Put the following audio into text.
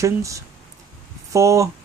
4.